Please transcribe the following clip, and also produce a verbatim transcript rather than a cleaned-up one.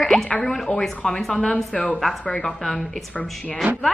And everyone always comments on them, so that's where I got them. It's from Shein. That